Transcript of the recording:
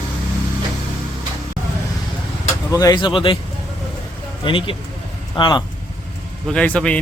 അപ്പോൾ ഗൈസ്, അപ്പോൾ ദേ എനിക്ക് ആണോ? അപ്പോൾ ഗൈസ്, അപ്പോൾ.